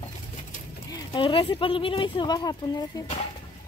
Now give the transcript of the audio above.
Agarra ese palo, mira, y se vas a poner así.